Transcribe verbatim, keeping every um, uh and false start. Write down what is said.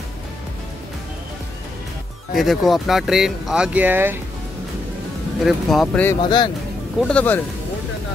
ये देखो अपना ट्रेन आ गया है। अरे बाप रे मदन, கூட்டத்தை பாரு।